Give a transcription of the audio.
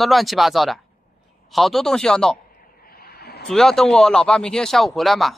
得乱七八糟的，好多东西要弄。主要等我老爸明天下午回来嘛。